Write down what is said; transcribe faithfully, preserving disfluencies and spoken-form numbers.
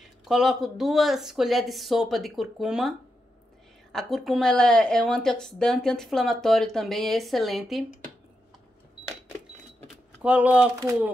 Coloco duas colheres de sopa de curcuma. A curcuma ela é um antioxidante, anti-inflamatório também, é excelente. Coloco